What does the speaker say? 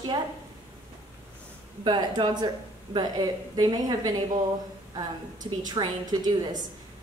Yet, but they may have been able to be trained to do this.